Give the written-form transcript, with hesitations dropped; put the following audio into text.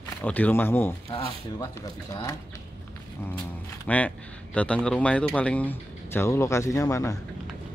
Oh, di rumahmu? Ah, di rumah juga bisa. Nek datang ke rumah itu paling jauh lokasinya mana?